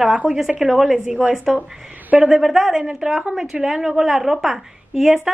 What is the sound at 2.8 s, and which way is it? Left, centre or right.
A woman's voice, centre.